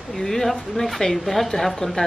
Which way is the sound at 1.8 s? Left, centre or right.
Left.